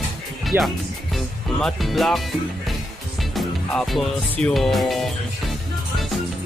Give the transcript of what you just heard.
Yeah, matte black. Tapos yung